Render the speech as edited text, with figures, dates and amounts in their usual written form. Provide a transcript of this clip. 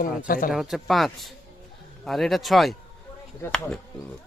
আচ্ছা, এটা হচ্ছে 5 আর এটা 6। এটা 6।